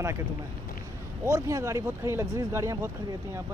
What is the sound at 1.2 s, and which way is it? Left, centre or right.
Speech, right.